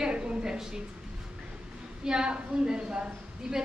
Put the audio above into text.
Unterschied. Ja, wunderbar. Die